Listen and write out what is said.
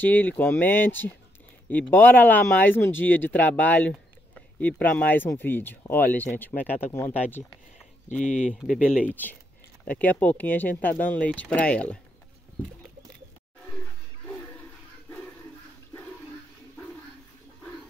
Compartilhe, comente. E bora lá mais um dia de trabalho e para mais um vídeo. Olha, gente, como é que ela tá com vontade de beber leite. Daqui a pouquinho a gente tá dando leite para ela.